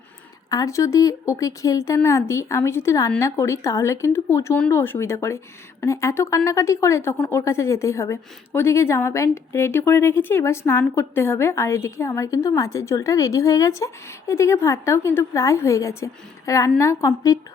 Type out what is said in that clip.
আর যদি ওকে খেলতে না দিই, আমি যদি রান্না করি, তাহলে কিন্তু প্রচণ্ড অসুবিধা করে, মানে এত কান্নাকাটি করে, তখন ওর কাছে যেতেই হবে। ওদিকে জামা প্যান্ট রেডি করে রেখেছি, এবার স্নান করতে হবে। আর এদিকে আমার কিন্তু মাছের ঝোলটা রেডি হয়ে গেছে, এদিকে ভাতটাও কিন্তু প্রায় হয়ে গেছে, রান্না কমপ্লিট।